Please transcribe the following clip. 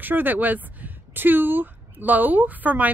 That was too low for my